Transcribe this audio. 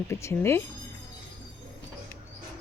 అనిపించింది.